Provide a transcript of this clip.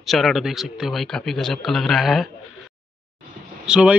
चरण देख सकते हो भाई, काफ़ी गजब का लग रहा है। सो भाई।